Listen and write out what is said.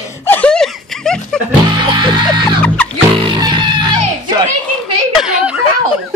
You're making baby growl.